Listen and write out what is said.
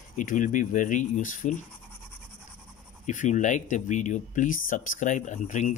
It will be very useful. If you like the video, please subscribe and ring